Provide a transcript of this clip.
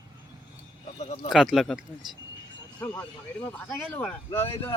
কাতলা কাতলা আছে।